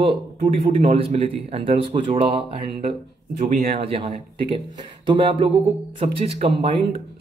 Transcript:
टूटी फूटी नॉलेज मिली थी एंड then उसको जोड़ा एंड जो भी है आज यहाँ है, ठीक है। तो मैं आप लोगों को सब चीज़ कंबाइंड।